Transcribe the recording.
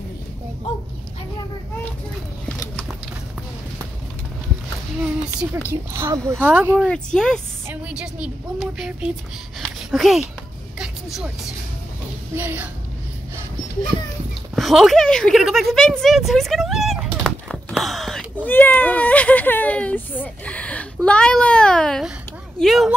Oh, I remember. And a super cute Hogwarts. Hogwarts, yes. And we just need one more pair of pants. Okay. Got some shorts. We gotta go. Okay, we gotta go back to bathing suits. Who's gonna win? Yes! Lila, you